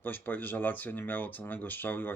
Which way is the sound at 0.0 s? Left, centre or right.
Left.